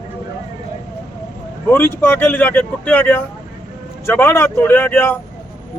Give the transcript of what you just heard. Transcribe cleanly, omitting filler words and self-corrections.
بوری چ پا کے لجا کے کٹیا گیا، جبڑا توڑیا گیا۔